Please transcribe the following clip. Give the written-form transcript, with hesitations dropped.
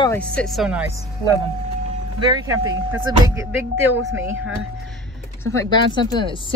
Oh, they sit so nice. Love them. Very comfy. That's a big, big deal with me. It's like buying something that sits.